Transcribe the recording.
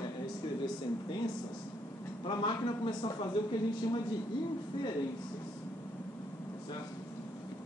Escrever sentenças para a máquina começar a fazer o que a gente chama de inferências. Tá certo?